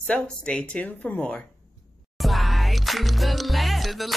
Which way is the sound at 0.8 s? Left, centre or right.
Left.